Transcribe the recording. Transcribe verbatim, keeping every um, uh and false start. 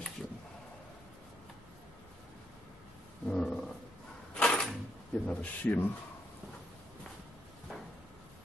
All right, get another shim.